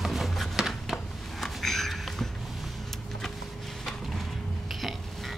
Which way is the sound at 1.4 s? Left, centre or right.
Centre.